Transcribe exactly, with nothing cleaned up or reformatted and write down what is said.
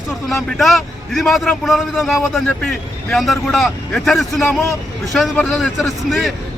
చూస్తున్నాం బిడ్డ, ఇది మాత్రం పునరావృతం కావద్దని చెప్పి మీ అందరు కూడా హెచ్చరిస్తున్నాము. విశ్వ హిందూ పరిషత్ హెచ్చరిస్తుంది.